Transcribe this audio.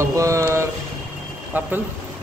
Apple.